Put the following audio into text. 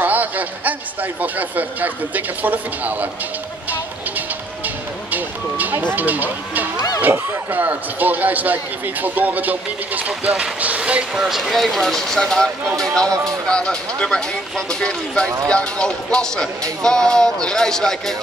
Hagen en Stijn van Geffen krijgt een ticket voor de finale. Verkaart voor Rijswijk, Kieviet van Doren, Dominicus van Delft, Schepers, Kremers zijn we aangekomen in de halve finale. Nummer 1 van de 14-15-jarige open klasse van Rijswijk en